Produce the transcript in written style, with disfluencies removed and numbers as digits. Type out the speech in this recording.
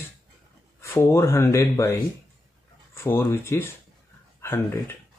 400 by 4, which is 100.